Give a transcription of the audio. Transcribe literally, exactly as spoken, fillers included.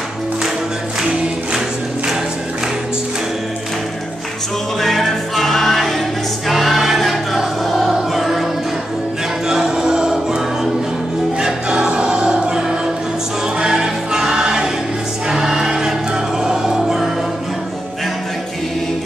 For the King is in residence there. So let it fly in the sky, let the whole world know. Let the whole world know. Let the whole world know. So let it fly in the sky, let the whole world know that the King.